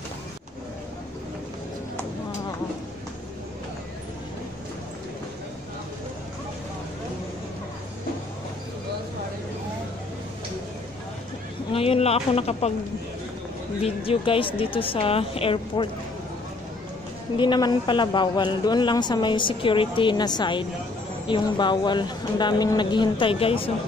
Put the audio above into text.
Wow. Ngayon lang ako nakapag-video guys dito sa airport. Hindi naman pala bawal. Doon lang sa may security na side yung bawal. Ang daming naghihintay guys. Oh.